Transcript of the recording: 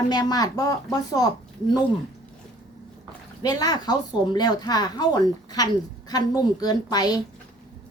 แม่มาดบ่ชอบนุ่ม เวลาเขาสมแล้วถ้าเฮาคั้นนุ่มเกินไป